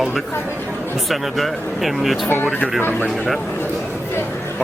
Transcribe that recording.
Aldık. Bu sene de emniyet favori görüyorum ben yine.